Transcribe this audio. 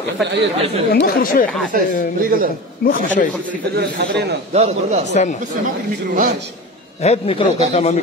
نوخر شوية، نوخر شوية. استنى، هات ميكرو كان.